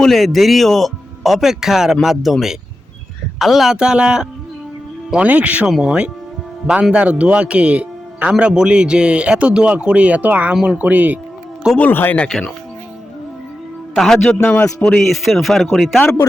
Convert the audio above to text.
বলে দেরি ও অপেক্ষার মাধ্যমে আল্লাহ তাআলা অনেক সময় বান্দার দোয়াকে আমরা বলি যে এত দোয়া করি, এত আমল করি, কবুল হয় না কেন? তাহাজ্জুদ নামাজ পড়ি, ইস্তেগফার করি, তারপরে।